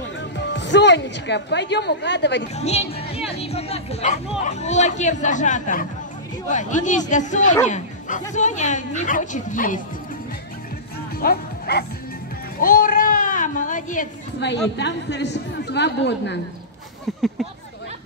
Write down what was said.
Сонечка, пойдем угадывать. Не, не, не показывай. В кулаке в зажатом. Иди сюда, Соня. Соня не хочет есть. Ура! Молодец свои, там совершенно свободно.